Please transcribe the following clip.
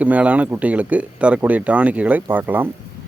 மேலான குட்டிகளுக்கு தரக்கூடிய டானிக்குகளை பார்க்கலாம்.